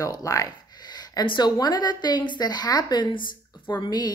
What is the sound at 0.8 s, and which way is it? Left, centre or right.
A woman's voice, left.